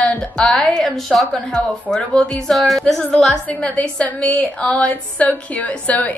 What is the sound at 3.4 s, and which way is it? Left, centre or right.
A woman's voice, left.